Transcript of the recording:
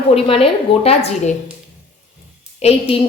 পরিমাণের গোটা জিরে। এই তিন।